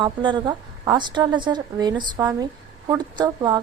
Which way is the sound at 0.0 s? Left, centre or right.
Centre.